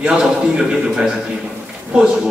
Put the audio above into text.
你要从第一个拼图开始拼嘛。或许我。